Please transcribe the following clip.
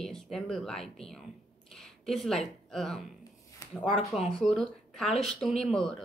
Yes, that look like them. This is like an article on Fruita. College student murder.